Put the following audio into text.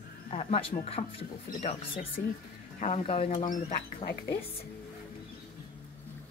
much more comfortable for the dog. So see how I'm going along the back like this?